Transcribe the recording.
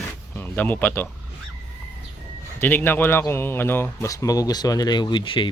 Damo pa to. Tinignan ko lang kung ano, mas magugustuhan nila yung wood.